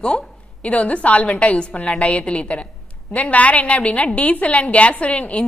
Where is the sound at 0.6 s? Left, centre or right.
Left.